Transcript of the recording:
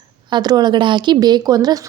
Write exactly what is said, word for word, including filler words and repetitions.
ಅದರೊಳಗಡೆ ಹಾಕಿ ಬೇಕು ಅಂದರೆ.